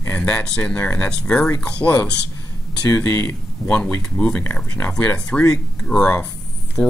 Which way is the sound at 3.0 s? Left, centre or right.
Left.